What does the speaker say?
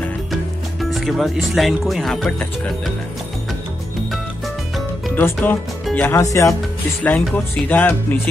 है। इसके बाद इस लाइन को यहाँ पर टच कर देना है। दोस्तों यहाँ से आप इस लाइन को सीधा नीचे।